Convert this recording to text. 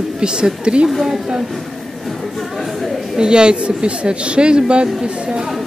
53 бата. Яйца 56 бат десяток.